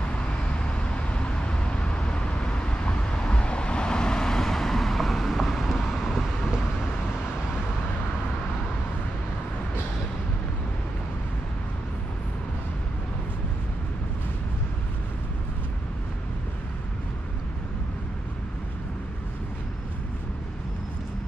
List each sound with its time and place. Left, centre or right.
0.1 s vehicle: left; by 6.5 s centre